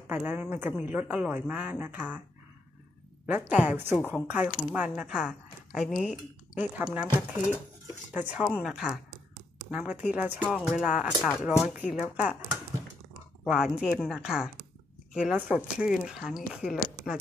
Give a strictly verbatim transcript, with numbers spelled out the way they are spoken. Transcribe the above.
ไปแล้วมันจะมีรสอร่อยมากนะคะ แล้วแต่สูตรของใครของมันนะคะอันนี้นี่ทำน้ำกะทิ ละช่องนะคะ น้ำกะทิละช่องเวลาอากาศร้อนกินแล้วก็ หวานเย็นนะคะ กินแล้วสดชื่นค่ะนี่คือละ